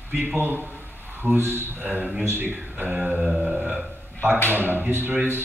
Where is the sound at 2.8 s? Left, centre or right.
Centre.